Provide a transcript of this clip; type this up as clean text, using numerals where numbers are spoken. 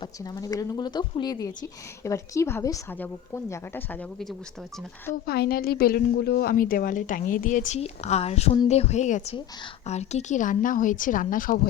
পারছি না, মানে বেলুনগুলো তো ফুলিয়ে দিয়েছি, এবার কীভাবে সাজাবো, কোন জায়গাটা সাজাবো কিছু বুঝতে পারছি না। তো ফাইনালি বেলুনগুলো আমি দেওয়ালে টাঙিয়ে দিয়েছি। আর সন্ধে হয়ে গেছে। আর কি কি রান্না হয়েছে, রান্না সব।